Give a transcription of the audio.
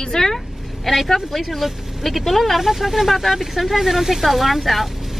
And I thought the blazer looked, le quitó la alarma talking about that because sometimes they don't take the alarms out.